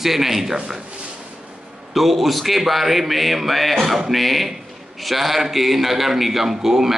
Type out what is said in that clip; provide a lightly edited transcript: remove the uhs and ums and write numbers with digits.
से नहीं चल रहा है। तो उसके बारे में मैं अपने शहर के नगर निगम को।